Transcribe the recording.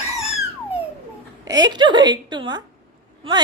একটু একটু মা, মা।